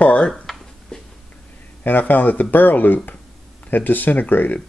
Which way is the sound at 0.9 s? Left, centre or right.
Centre.